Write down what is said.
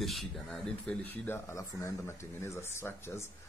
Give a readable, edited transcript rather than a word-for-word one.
Shida na identify ile shida, alafu naenda natengeneza structures.